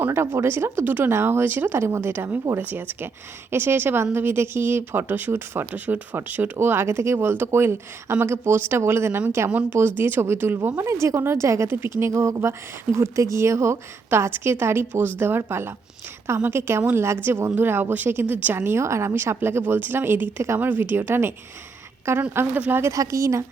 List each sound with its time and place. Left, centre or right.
0.0 s speech: right
1.8 s speech: right
9.5 s speech: right
10.0 s a woman's voice: right
22.5 s speech: right
22.9 s a woman's voice: right